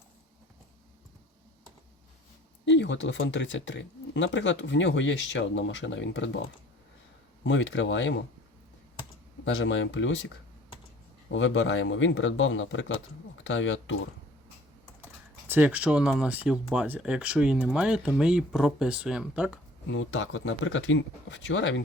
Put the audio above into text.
І його телефон 33. Наприклад, в нього є ще одна машина, він придбав. Ми відкриваємо, нажимаємо плюсик, вибираємо. Він придбав, наприклад, Octavia Tour. Це якщо вона в нас є в базі. А якщо її немає, то ми її прописуємо, так? Ну так, от, наприклад, він вчора він.